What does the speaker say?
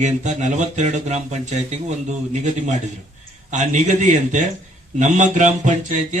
ಅಂತ 42 ಗ್ರಾಮ ಪಂಚಾಯತಿಗೂ ಒಂದು ನಿಗದಿ ಮಾಡಿದ್ರು. ಆ ನಿಗದಿಯಂತೆ ನಮ್ಮ ಗ್ರಾಮ ಪಂಚಾಯತಿಯ.